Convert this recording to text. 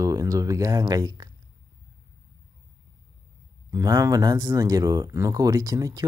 Inzovu igahangayika. Impamvu ntanze izo ngero ni uko buri kintu cyose.